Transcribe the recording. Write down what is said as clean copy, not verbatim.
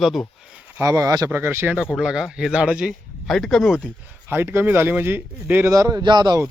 जातो. हा बघा, अशा प्रकारे शेंडा खोडला का हे झाडाची हाईट कमी होती. हाईट कमी झाली म्हणजे डेरेदार जादा होतो.